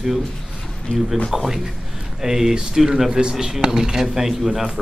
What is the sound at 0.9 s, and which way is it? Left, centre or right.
Speech, left.